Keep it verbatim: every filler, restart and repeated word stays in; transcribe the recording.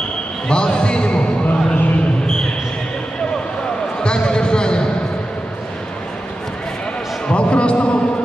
Балл синему. Встать удержание. Балл красному.